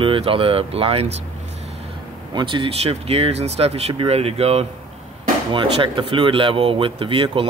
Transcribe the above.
Fluids, all the lines. Once you shift gears and stuff, you should be ready to go. You want to check the fluid level with the vehicle.